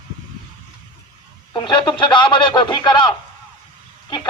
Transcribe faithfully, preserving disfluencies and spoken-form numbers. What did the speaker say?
तुमच्या तुमच्या गावामध्ये गोठी करा की.